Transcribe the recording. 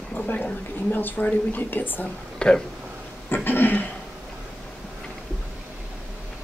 Go back and look at emails Friday. We did get some. Okay.